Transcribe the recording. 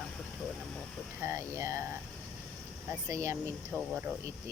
Buddho namo buddhāya. Pasayamindo varo iti.